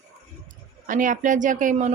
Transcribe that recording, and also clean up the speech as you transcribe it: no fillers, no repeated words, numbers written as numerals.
आणि आपल्या ज्या काही.